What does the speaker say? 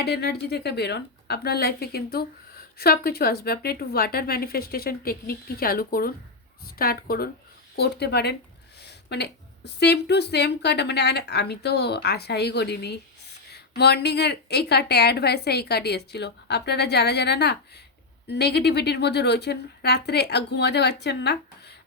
Energy থেকে বেরোন, আপনার লাইফে কিন্তু সব কিছু আসবে। আপনি একটু ওয়াটার ম্যানিফেস্টেশন টেকনিকটি চালু করুন, স্টার্ট করুন, করতে পারেন। মানে same to same card, মানে আমি তো আশাই করিনি মর্নিংয়ের এই কার্ডটা অ্যাডভাইসে এই কার্ডই এসেছিলো। আপনারা যারা যারা না নেগেটিভিটির মধ্যে রয়েছেন, রাত্রে ঘুমাতে পারছেন না।